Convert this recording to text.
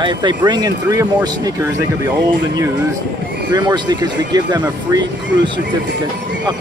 If they bring in 3 or more sneakers, they could be old and used. 3 or more sneakers, we give them a free crew certificate up.